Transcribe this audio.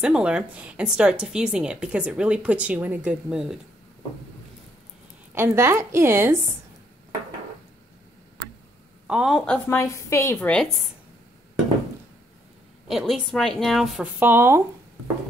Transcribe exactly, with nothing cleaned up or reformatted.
Similar, and start diffusing it because it really puts you in a good mood. And that is all of my favorites, at least right now for fall.